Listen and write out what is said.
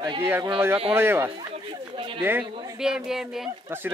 Aquí alguno lo lleva, ¿cómo lo lleva? ¿Bien? Bien, bien, bien. No ha sido